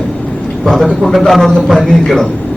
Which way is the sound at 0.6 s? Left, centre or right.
Centre.